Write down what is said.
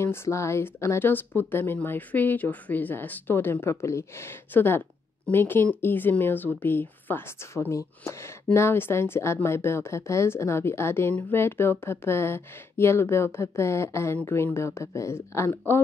Sliced, and I just put them in my fridge or freezer. I store them properly so that making easy meals would be fast for me. Now it's time to add my bell peppers, and I'll be adding red bell pepper, yellow bell pepper, and green bell peppers, and all.